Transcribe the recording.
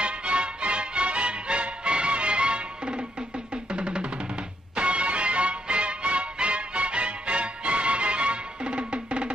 (no speech)